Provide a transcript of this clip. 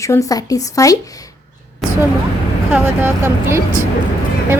ভীষণ স্যাটিসফাই। চলো, খাওয়া দাওয়া কমপ্লিট।